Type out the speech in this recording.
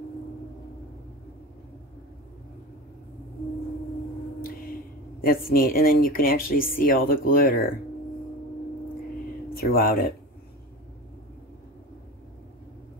That's neat. And then you can actually see all the glitter throughout it.